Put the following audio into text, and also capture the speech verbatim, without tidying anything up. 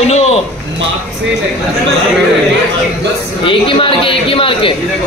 No, एक ही mark है, एक ही मार्क है।